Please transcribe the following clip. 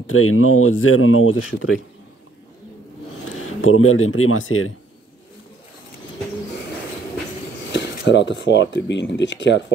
39093. Porumbel din prima serie. Arată foarte bine, deci chiar.